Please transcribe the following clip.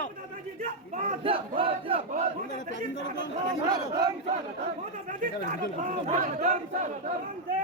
মমতা ব্যানার্জি জিন্দাবাদ। মমতা ব্যানার্জি স্বাগতম।